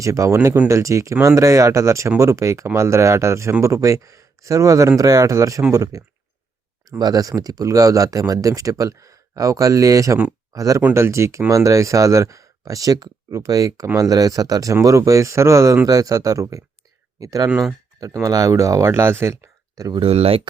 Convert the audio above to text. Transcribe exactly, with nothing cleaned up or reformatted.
बावन्न क्विंटलची किमान दर आहे आठ हजार शंभर रुपये, कमाल दर आहे आठ हजार शंभर रुपये, सर्वसाधारण दर आहे आठ हजार शंभर रुपये. बाजार समिती पुलगाव जात आहे मध्यम स्टेपल. आवक आलेली आहे शं हजार क्विंटलची, किमान दर आहे सहा हजार पाचशे रुपये, कमाल दर आहे सात हजार शंभर रुपये, सर्वसाधारण दर आहे सात हजार रुपये. मित्रांनो, तर तुम्हाला हा व्हिडिओ आवडला असेल तर व्हिडिओ लाईक.